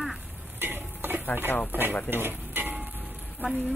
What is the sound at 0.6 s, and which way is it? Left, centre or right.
Stir, right.